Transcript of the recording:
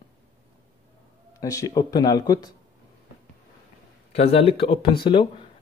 እሺ፣ open አልኩት። ከዛ ልክ open ስለው